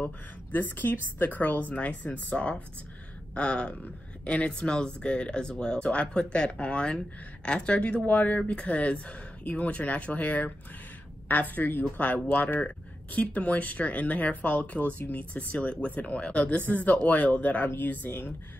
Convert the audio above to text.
This keeps the curls nice and soft, and it smells good as well. So I put that on after I do the water, because even with your natural hair, after you apply water, keep the moisture in the hair follicles, you need to seal it with an oil. So this is the oil that I'm using.